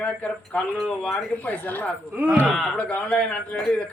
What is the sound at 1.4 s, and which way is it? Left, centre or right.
Speech, left.